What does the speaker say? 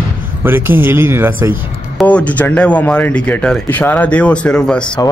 वो देखें हिल ही नहीं रहा सही। वो जो झंडा है वो हमारा इंडिकेटर है, इशारा दे वो सिर्फ बस हवा।